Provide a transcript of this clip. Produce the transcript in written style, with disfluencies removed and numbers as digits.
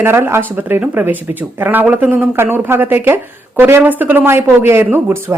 General ആശുപത്രിയിലും പ്രവേശിപ്പിച്ചു. എറണാകുളത്ത് നിന്നും കണ്ണൂർ ഭാഗത്തേക്ക് കൊറിയർ വസ്തുക്കളുമായി പോവുകയായിരുന്നു ഗുഡ്സ് വാൻ.